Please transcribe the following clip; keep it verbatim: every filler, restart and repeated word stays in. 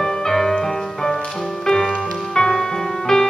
(no speech)